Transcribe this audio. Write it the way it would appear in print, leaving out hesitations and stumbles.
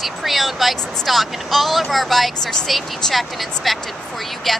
Pre-owned bikes in stock, and all of our bikes are safety checked and inspected before you get